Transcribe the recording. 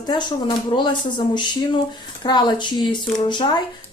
Те, що вона боролася за мужчину, крала чиїсь урожай.